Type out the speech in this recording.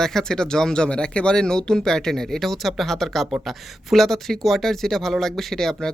দেখাচ্ছে এটা জমজমের একেবারে নতুন প্যাটার্নের। এটা হচ্ছে আপনার হাতার কাপড়টা, ফুলাতা 3/4, যেটা ভালো লাগবে সেটাই আপনারা।